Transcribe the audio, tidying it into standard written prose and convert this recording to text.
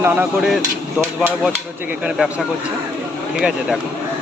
নানা করে 10-12 বছর হচ্ছে এখানে ব্যবসা করছে, ঠিক আছে। দেখো।